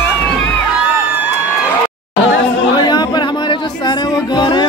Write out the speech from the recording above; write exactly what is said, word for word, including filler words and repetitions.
और यहाँ पर हमारे जो सर है वो गा रहे हैं।